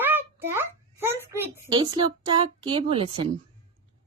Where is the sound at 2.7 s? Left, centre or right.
Centre.